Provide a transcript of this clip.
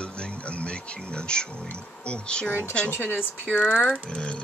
Building and making and showing all Your sorts of intention is pure.